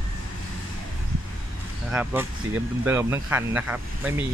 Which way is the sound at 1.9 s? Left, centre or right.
Centre.